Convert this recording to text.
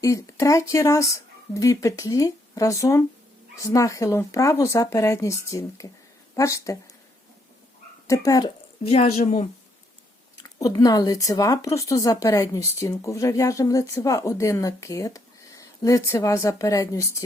І третій раз дві петлі разом з нахилом вправо за передні стінки. Бачите? Тепер в'яжемо одна лицева, просто за передню стінку вже в'яжемо лицева, один накид, лицева за передню стінку.